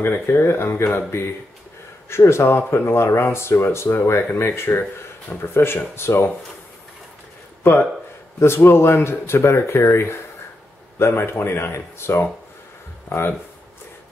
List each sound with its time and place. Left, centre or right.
0.0 s speech: left
8.4 s speech: left